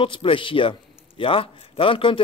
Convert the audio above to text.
Schutzblech hier, ja, daran könnt ihr